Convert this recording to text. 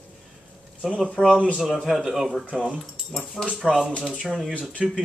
Some of the problems that I've had to overcome. My first problem is I was trying to use a two-piece